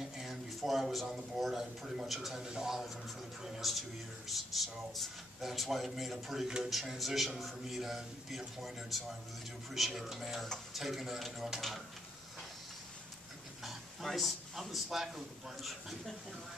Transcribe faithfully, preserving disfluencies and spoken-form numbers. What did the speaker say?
And before I was on the board, I pretty much attended all of them for the previous two years. So that's why it made a pretty good transition for me to be appointed, so I really do appreciate the mayor taking that into account. I'm the, I'm the slacker of the bunch.